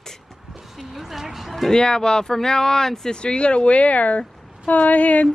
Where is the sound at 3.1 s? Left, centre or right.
Left.